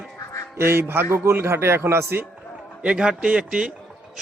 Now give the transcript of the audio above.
এই ভাগ্যকুল ঘাটে এখন আছি। এই ঘাটটি একটি